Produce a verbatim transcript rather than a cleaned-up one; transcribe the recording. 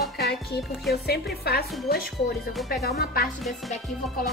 Colocar aqui, porque eu sempre faço duas cores. Eu vou pegar uma parte desse daqui e vou colocar.